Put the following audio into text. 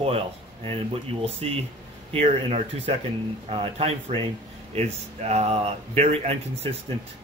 Coil. And what you will see here in our 2-second time frame is very inconsistent.